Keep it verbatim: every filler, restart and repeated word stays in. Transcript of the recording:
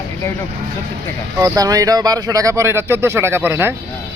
এটা হলো সত্তর টাকা। ও, তার মানে এটাও বারোশো টাকা পরে, এটা চোদ্দোশো টাকা পরে না?